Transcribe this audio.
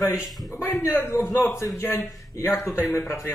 Wejść, obojętnie w nocy, w dzień, jak tutaj my pracujemy.